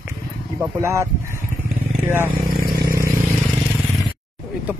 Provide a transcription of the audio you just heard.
Iba po lahat. Sila. Ito.